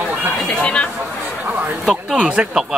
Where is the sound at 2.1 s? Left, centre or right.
Centre.